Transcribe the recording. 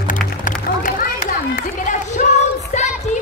Und gemeinsam sind wir das Show-Stunt-Team.